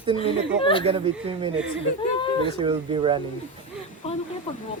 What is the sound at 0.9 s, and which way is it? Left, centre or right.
Speech, centre.